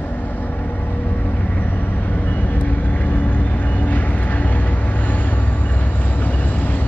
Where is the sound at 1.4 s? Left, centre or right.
Left.